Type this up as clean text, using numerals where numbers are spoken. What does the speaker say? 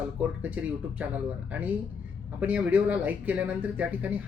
Court कचेरी YouTube चॅनलवर आणि आपण या व्हिडिओला लाईक केल्यानंतर त्या ठिकाणी.